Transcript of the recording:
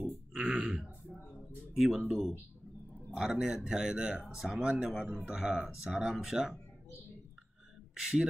ಈ ಒಂದು 6ನೇ ಅಧ್ಯಾಯದ ಸಾಮಾನ್ಯವಾದಂತಹ ಸಾರಾಂಶ. ಕ್ಷೀರ.